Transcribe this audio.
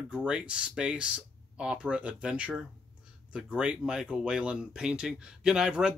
Great space opera adventure, the great Michael Whelan painting. Again, I've read